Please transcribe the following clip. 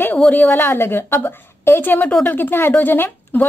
और ये वाला अलग है। अब HA में टोटल कितने हाइड्रोजन है?